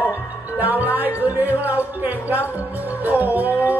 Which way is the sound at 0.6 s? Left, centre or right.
Right.